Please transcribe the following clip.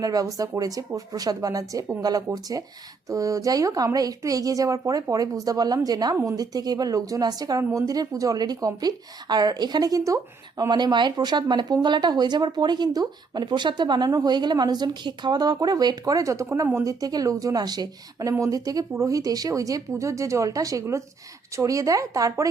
ব্যবস্থা করেছে, প্রসাদ বানাচ্ছে, পোঙ্গালা করছে। তো যাই হোক, আমরা একটু এগিয়ে যাওয়ার পরে পরে বুঝতে পারলাম যে না, মন্দির থেকে এবার লোকজন আসছে, কারণ মন্দিরের পুজো অলরেডি কমপ্লিট। আর এখানে কিন্তু মানে মায়ের প্রসাদ মানে পোঙ্গালাটা হয়ে যাওয়ার পরে কিন্তু মানে প্রসাদটা বানানো হয়ে গেলে মানুষজন খাওয়া দাওয়া করে ওয়েট করে যতক্ষণ না মন্দির থেকে লোকজন আসে। মানে মন্দির থেকে পুরোহিত এসে ওই যে পুজোর যে জলটা সেগুলো ছড়িয়ে দেয়, তারপরে।